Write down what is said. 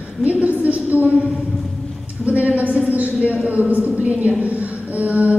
Мне кажется, что вы, наверное, все слышали выступление.